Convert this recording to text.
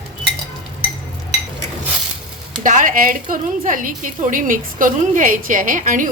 डाळ ॲड करून झाली की थोडी मिक्स करून घ्यायची आहे आणि.